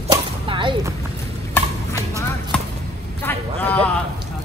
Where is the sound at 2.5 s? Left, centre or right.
Centre.